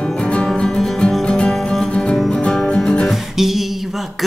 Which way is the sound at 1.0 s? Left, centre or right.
Left.